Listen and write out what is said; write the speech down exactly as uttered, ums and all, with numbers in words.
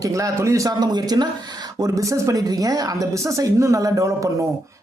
ஓகேங்களா? தொழில் சார்ந்த முயற்சின்னா ஒரு பிஸ்னஸ் பண்ணிட்டு இருக்கீங்க, அந்த பிஸ்னஸை இன்னும் நல்லா டெவலப் பண்ணணும்.